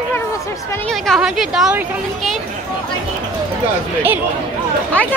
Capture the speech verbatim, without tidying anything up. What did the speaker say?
Incredibles are spending like a hundred dollars on this game. And I got.